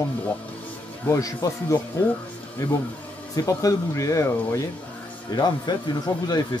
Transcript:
Droit. Bon, je suis pas soudeur pro, mais bon, c'est pas prêt de bouger, hein, vous voyez. Et là, en fait, une fois que vous avez fait